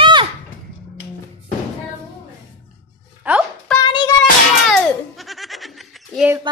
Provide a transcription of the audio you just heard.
ओ पानी का ये।